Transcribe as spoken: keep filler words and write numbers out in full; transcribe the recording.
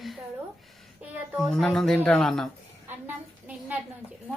తింటాడు ఇక. మొన్న నుండి తింటాను అన్నం. అన్నం నిన్నటి నుంచి.